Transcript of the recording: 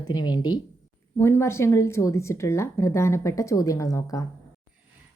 വേണ്ടി മുൻ വർഷങ്ങളിൽ ചോദിച്ചിട്ടുള്ള പ്രധാനപ്പെട്ട ചോദ്യങ്ങൾ നോക്കാം.